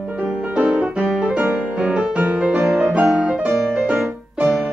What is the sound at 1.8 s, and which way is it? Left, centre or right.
Music, centre.